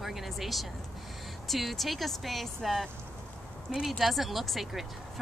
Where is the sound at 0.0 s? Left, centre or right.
Centre.